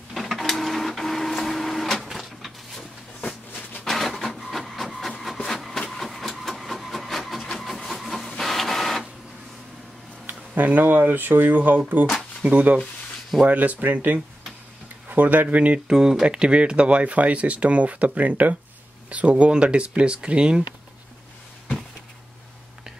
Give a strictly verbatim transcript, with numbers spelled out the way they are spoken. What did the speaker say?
And now I'll show you how to do the wireless printing. For that we need to activate the Wi-Fi system of the printer. So go on the display screen.